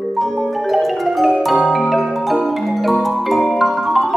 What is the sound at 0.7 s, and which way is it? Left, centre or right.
Music, centre.